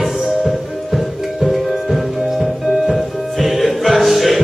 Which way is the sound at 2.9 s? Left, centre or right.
Centre.